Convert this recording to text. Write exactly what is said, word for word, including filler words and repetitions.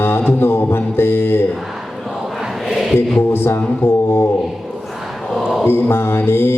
าธุโน ภันเต ภิกขุสังโฆ อิมานิ